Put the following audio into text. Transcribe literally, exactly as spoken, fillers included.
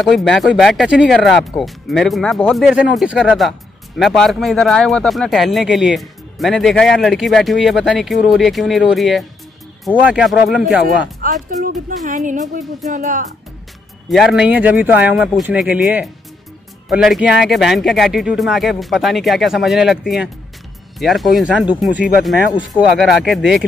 कोई मैं कोई बैड टच नहीं कर रहा आपको। मेरे को मैं बहुत देर से नोटिस कर रहा था। मैं पार्क में इधर आया हुआ था अपना टहलने के लिए, मैंने देखा यार लड़की बैठी हुई है, पता नहीं क्यों रो रही है, क्यों नहीं रो रही है। हुआ क्या प्रॉब्लम, क्या हुआ? आजकल लोग इतना है नहीं ना कोई पूछने वाला। यार नहीं है, जब ही तो आया हूँ मैं पूछने के लिए। और लड़कियां आके बहन के एटीट्यूड में आके पता नहीं क्या क्या समझने लगती हैं। यार कोई इंसान दुख मुसीबत में है, उसको अगर आके देख।